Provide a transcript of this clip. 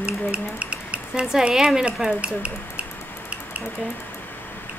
Right now, since I am in a private server. Okay.